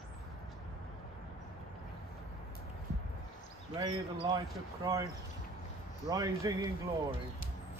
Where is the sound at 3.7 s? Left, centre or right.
Centre.